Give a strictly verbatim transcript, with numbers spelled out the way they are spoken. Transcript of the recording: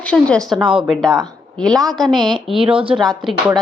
చేస్తున్నావు బిడ్డ. ఇలాగనే ఈరోజు రాత్రికి కూడా.